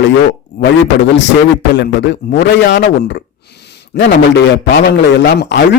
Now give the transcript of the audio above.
வழிபடுதல், சேவித்தல் என்பது முறையான ஒன்று. நம்மளுடைய பாவங்களை எல்லாம்.